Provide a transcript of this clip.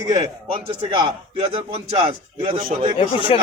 50 টাকা, 2050, 2050, 2100 টাকা।